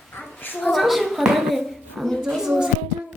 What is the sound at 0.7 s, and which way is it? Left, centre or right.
A woman's voice, centre.